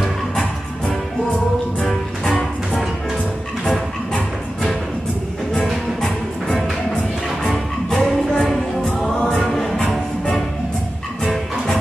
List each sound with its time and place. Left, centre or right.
1.8 s music: centre
5.5 s music: centre
9.0 s choir: left
9.5 s music: centre